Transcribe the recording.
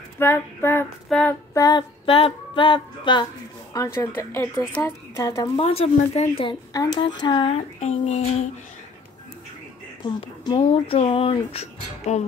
Ba ba ba ba ba ba ba.